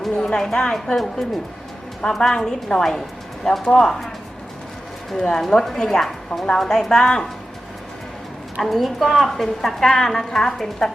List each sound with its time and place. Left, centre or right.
0.3 s a woman's voice: centre
2.0 s speech: centre
5.1 s speech: centre
8.6 s a woman's voice: centre